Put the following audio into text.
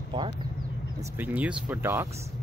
Park. It's being used for dogs.